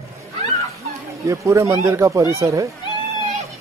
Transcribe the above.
ये पूरे मंदिर का परिसर है।